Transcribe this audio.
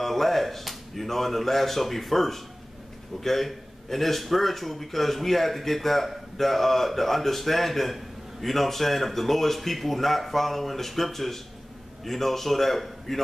Last, you know, and the last shall be first. Okay? And it's spiritual because we had to get the understanding, you know what I'm saying, of the Lord's people not following the scriptures, you know, so that, you know,